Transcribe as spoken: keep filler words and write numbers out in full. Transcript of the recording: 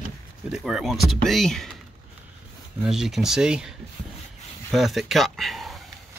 Put it where it wants to be, and as you can see, perfect cut.